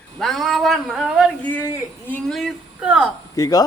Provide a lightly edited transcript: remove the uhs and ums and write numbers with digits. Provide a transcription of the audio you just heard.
বাংলা আবার না আবার কি ইংলিশ ক? কি ক?